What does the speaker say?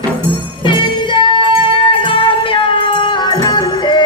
인제가 면한데.